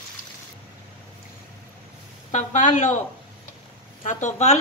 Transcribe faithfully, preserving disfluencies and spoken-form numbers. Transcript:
Θα βάλω, θα το βάλω.